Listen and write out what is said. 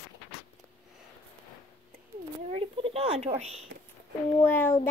I already put it on, Tori. Well,